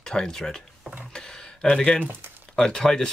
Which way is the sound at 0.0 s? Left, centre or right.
Centre.